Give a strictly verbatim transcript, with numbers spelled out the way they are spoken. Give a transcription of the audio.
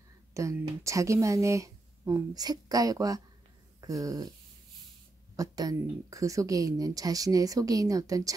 어떤 자기만의 음, 색깔과 그 어떤 그 속에 있는 자신의 속에 있는 어떤.